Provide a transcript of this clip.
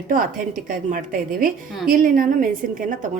Authentic ಆಗಿ ಮಾಡ್ತಾ ಇದ್ದೀವಿ. ಇಲ್ಲಿ ನಾನು ಮೆಣಸಿನ್ಕಾಯಿನ ತಗೊಂಡು.